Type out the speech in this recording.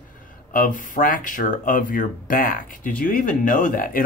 of fracture of your back. Did you even know that? It